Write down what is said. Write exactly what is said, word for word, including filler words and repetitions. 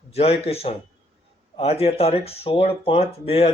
જય કિસાન. આજે તારીખ સોળ પાંચ બે.